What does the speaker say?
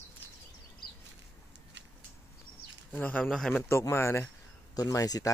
เนาะครับเนาะ ให้มันตกมาเนี่ย ต้นไม้สิตาย